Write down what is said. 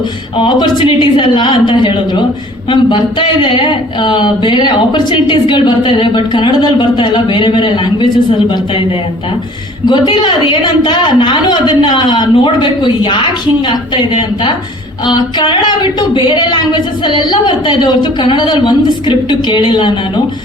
Opportunities ಎಲ್ಲ ಅಂತ ಹೇಳಿದ್ರು. ಮ್ಯಾಮ್, ಬರ್ತಾ ಇದೆ, ಬೇರೆ ಆಪರ್ಚುನಿಟೀಸ್ಗಳು ಬರ್ತಾ ಇದೆ, ಬಟ್ ಕನ್ನಡದಲ್ಲಿ ಬರ್ತಾ ಇಲ್ಲ, ಬೇರೆ ಬೇರೆ ಲ್ಯಾಂಗ್ವೇಜಸ್ ಅಲ್ಲಿ ಬರ್ತಾ ಇದೆ ಅಂತ. ಗೊತ್ತಿಲ್ಲ ಅದೇನಂತ. ನಾನು ಅದನ್ನ ನೋಡ್ಬೇಕು ಯಾಕೆ ಹಿಂಗ್ ಆಗ್ತಾ ಇದೆ ಅಂತ. ಕನ್ನಡ ಬಿಟ್ಟು ಬೇರೆ ಲ್ಯಾಂಗ್ವೇಜಸ್ ಅಲ್ಲೆಲ್ಲ ಬರ್ತಾ ಇದೆ ಹೊರತು ಕನ್ನಡದಲ್ಲಿ ಒಂದು ಸ್ಕ್ರಿಪ್ಟ್ ಕೇಳಿಲ್ಲ ನಾನು.